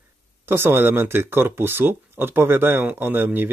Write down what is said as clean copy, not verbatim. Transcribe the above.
To są elementy korpusu. Odpowiadają one mniej